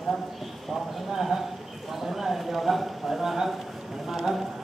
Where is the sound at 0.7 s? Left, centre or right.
Centre.